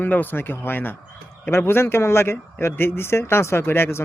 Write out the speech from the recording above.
ব্যবস্থা নাকি হয় না। এবার বুঝেন কেমন লাগে। এবার দিছে ট্রান্সফার করে একজন।